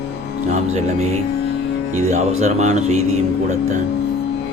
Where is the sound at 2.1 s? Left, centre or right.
Right.